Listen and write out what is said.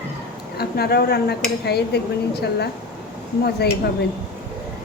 আপনারাও রান্না করে খাইয়ে দেখবেন, ইনশাল্লাহ মজাই পাবেন।